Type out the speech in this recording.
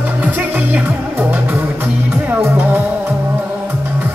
从此以后我独自漂泊。